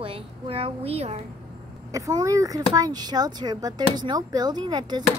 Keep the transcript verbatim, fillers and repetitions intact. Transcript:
Where we are. If only we could find shelter, but there's no building that doesn't